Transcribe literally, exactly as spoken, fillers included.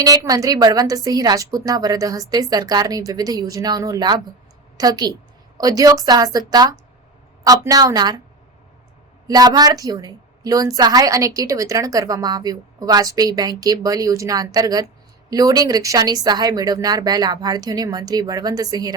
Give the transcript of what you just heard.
Cabinet મંત્રી બળવંતસિંહ રાજપૂતના વરદ હસ્તે સરકારની વિવિધ યોજનાઓનો લાભ થકી ઉદ્યોગ સાહસિકતા અપનાવનાર લાભાર્થીઓને લોન સહાય અને કીટ વિતરણ કરવામાં આવ્યું. વાજપેયી બેંકે બલ યોજના અંતર્ગત લોડિંગ રિક્ષાની સહાય મેળવનાર બે લાભાર્થીઓને મંત્રી બળવંતસિંહ.